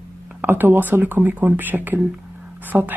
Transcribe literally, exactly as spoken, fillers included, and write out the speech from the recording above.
أو تواصلكم يكون بشكل سطحي.